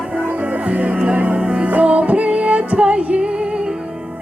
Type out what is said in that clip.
Добрые твои.